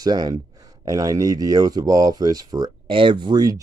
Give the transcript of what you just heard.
And I need the oath of office for every